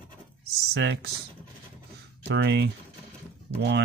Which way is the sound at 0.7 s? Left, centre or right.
Right.